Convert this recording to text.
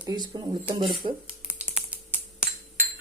Teaspoon உளுத்தம்பருப்பு.